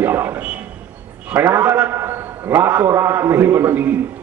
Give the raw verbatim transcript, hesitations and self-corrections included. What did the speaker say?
क़यादत रातों रात नहीं बनती।